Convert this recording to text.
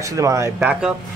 Actually, my backup.